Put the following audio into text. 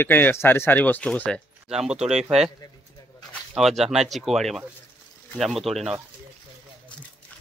काही सारी सारी वस्तू છે. જાંબુ તોડી ફે હવે જહના ચીકુવાડીમાં જાંબુ તોડીને.